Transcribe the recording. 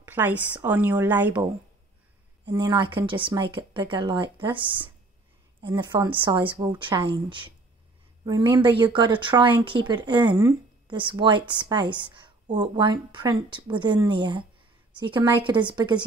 place on your label. And then I can just make it bigger like this, and the font size will change. Remember, you've got to try and keep it in this white space or it won't print within there. So you can make it as big as